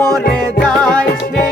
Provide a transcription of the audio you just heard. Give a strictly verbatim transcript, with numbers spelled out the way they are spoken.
মরে যায়।